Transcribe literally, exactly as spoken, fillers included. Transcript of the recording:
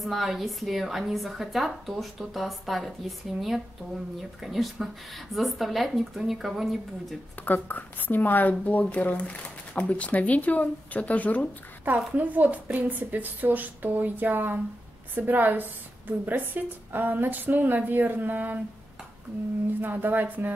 Знаю, если они захотят, то что-то оставят, если нет, то нет, конечно, заставлять никто никого не будет. Как снимают блогеры обычно видео, что-то жрут. Так, ну вот, в принципе, все, что я собираюсь выбросить. Начну, наверное, не знаю, давайте, наверное,